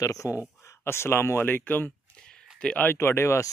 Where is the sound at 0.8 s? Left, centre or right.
Left.